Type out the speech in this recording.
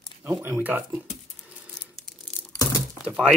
Oh, and we got divider.